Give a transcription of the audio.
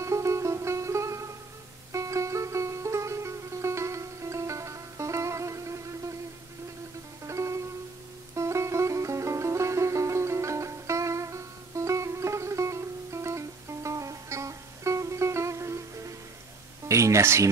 ای نسیم.